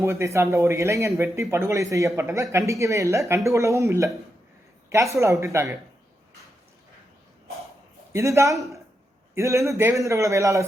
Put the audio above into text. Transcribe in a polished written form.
சமூகத்தை சார்ந்த ஒரு இளைஞன் வெட்டி படுகொலை செய்யப்பட்டதை கண்டிக்கவே இல்லை, கண்டுகொள்ளவும் இல்லை, கேஷுவலாக விட்டுட்டாங்க. இதுதான் இதிலிருந்து தேவேந்திரகுல வேளாளர்.